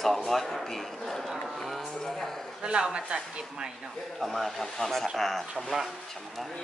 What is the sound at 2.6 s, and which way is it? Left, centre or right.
Speech, right.